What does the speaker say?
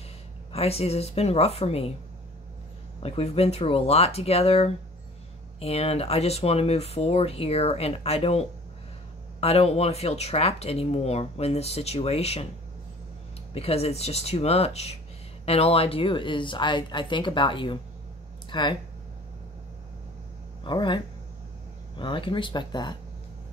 Pisces, it's been rough for me. Like, we've been through a lot together, and I just want to move forward here, and I don't want to feel trapped anymore in this situation because it's just too much. And all I do is I think about you. Okay? All right. Well, I can respect that.